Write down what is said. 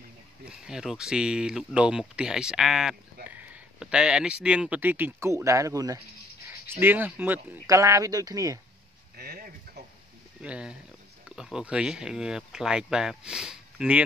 រកស៊ីលក់ដូរមុខផ្ទះអីស្អាតប៉ុន្តែអានេះស្តៀងប្រទេសគីងគុដែរលោកគ្រូណាស្តៀងមើលកាឡាវាដូចគ្នា អេវាខុស បងប្អូនឃើញវាប្លែកបាទនាង។